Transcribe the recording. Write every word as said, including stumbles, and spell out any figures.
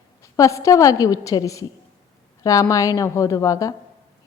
ಸ್ಪಷ್ಟವಾಗಿ ಉಚ್ಚರಿಸಿ. ರಾಮಾಯಣ ಓದುವಾಗ.